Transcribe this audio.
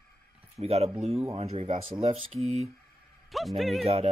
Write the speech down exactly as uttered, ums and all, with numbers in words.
We got a blue, Andrei Vasilevskiy. And then we got